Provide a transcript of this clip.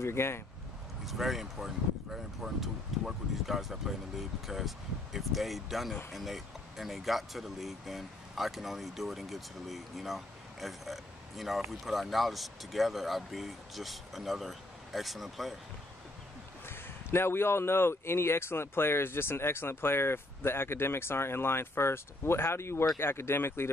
Your game? It's very important. It's very important to work with these guys that play in the league, because if they done it and they got to the league, then I can only do it and get to the league, you know. If we put our knowledge together, I'd be just another excellent player. Now, we all know any excellent player is just an excellent player if the academics aren't in line first. How do you work academically to